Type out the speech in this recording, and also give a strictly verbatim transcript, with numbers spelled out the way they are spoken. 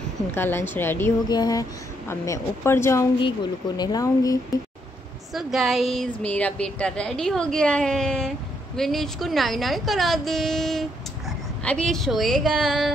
इनका lunch ready हो गया है। अब मैं ऊपर जाऊंगी, गोलू को नहलाऊंगी। सो गाइस, मेरा बेटा रेडी हो गया है। मैंने इसको नाई नाई करा दी, अब ये सोएगा।